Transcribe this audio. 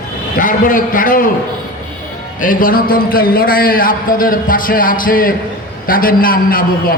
তারপরে তারাও এই গণতন্ত্রের লড়াইয়ে আপনাদের পাশে আছে, তাদের নাম না বলবো।